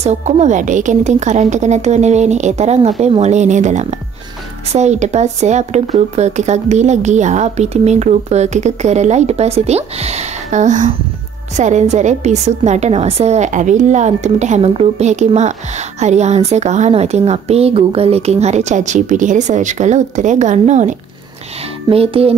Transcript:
ඔක්කොම වැඩ. ඒ කියන්නේ ඉතින් කරන්ට් එක නැතුව නෙවෙයිනේ. ඒ තරම් අපේ මොලේ නේද ළමයි. සර් ඊට පස්සේ අපිට ගෲප් වර්ක් එකක් දීලා ගියා. අපි ඉතින් මේ ගෲප් වර්ක් එක කරලා ඊට පස්සේ ඉතින් සැරෙන් සැරේ පිස්සුත් නටනවා. සර් ඇවිල්ලා අන්තිමට හැම ගෲප් එකකින්ම හරි ආන්සර් එක අහනවා. ඉතින් අපි Google එකෙන් හරි ChatGPT හරි සර්ච් කරලා උත්තරය ගන්න ඕනේ. මේ තියෙන්නේ.